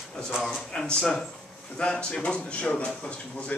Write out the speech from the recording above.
As our answer for that. It wasn't a show that question, was it?